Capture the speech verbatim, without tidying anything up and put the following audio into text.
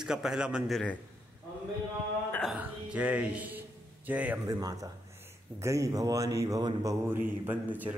इसका पहला मंदिर है। जय जय अम्बे माता। गई भवानी भवन बहोरी बंद चरण।